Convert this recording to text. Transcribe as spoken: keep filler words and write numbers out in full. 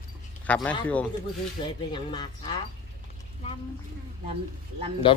ขับไหมพี่โอม จะพูดสวยๆเป็นอย่างมาคะ ลำค่ะ ลำลำ เดี๋ยว